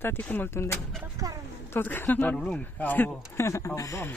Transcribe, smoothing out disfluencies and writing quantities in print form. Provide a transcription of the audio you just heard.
Tati, cum îl tunde? Tot ca Ronaldo. Tot ca Ronaldo. Părul lung, ca o doamnă.